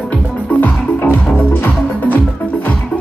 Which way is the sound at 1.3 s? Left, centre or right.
Left.